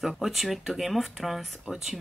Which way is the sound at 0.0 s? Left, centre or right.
Centre.